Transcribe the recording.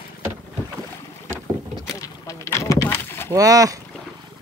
Wah.